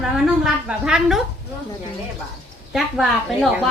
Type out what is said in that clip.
แล้วน้องรัดว่าพังดู จักว่าไปหลอก